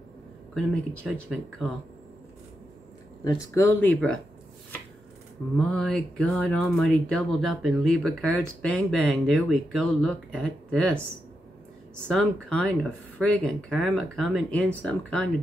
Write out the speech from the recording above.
I'm going to make a judgment call. Let's go, Libra. My God almighty, doubled up in Libra cards. Bang, bang. There we go. Look at this. Some kind of friggin' karma coming in. Some kind of